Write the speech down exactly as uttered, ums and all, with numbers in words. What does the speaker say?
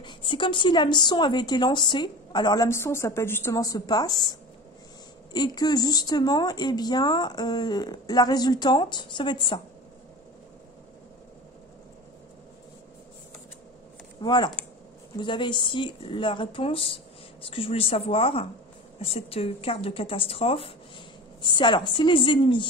C'est comme si l'hameçon avait été lancé. Alors l'hameçon, ça peut être justement ce passe. Et que justement, eh bien, euh, la résultante, ça va être ça. Voilà. Vous avez ici la réponse, ce que je voulais savoir à cette carte de catastrophe. C'est alors, c'est les ennemis.